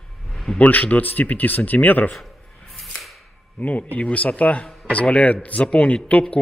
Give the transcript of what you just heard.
Больше 25 сантиметров. Ну и высота позволяет заполнить топку.